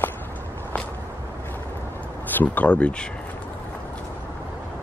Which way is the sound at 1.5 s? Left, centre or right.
Left.